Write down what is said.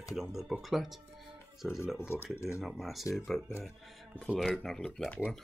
It on the booklet. So there's a little booklet there, not massive, but we'll pull it out and have a look at that one.